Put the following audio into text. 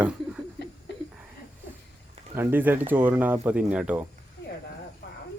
2 ദിവസമായിട്ട് ചോറുണ്ണാ ഇപ്പം തിന്നാട്ടോ.